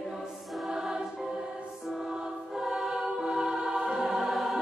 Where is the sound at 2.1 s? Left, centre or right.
Centre.